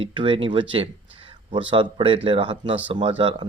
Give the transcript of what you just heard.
હીટવેવની વચ્ચે વરસાદ પડે એટલે રાહતના સમાચાર.